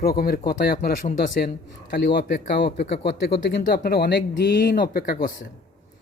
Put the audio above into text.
রকমের কথাই আপনারা শুনতেছেন। খালি অপেক্ষা অপেক্ষা করতে করতে কিন্তু আপনারা অনেক দিন অপেক্ষা করছেন।